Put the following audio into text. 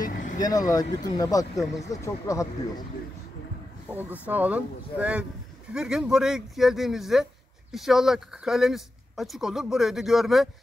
Genel olarak bütününe baktığımızda çok rahat bir yol. Oldu, sağ olun. Ve bir gün buraya geldiğimizde inşallah kalemiz açık olur. Burayı da görme.